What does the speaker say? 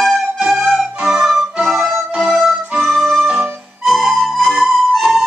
(no speech)